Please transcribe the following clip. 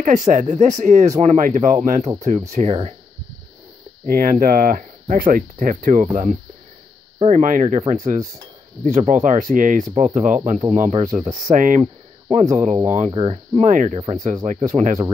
Like I said, this is one of my developmental tubes here. And I actually have two of them. Very minor differences. These are both RCAs. Both developmental numbers are the same. One's a little longer. Minor differences. Like this one has a